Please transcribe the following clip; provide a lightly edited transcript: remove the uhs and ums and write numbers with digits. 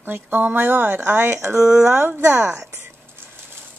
Like, oh my god, I love that.